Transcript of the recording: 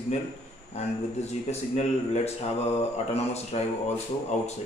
Signal, and with the GPS signal, let's have a autonomous drive also outside.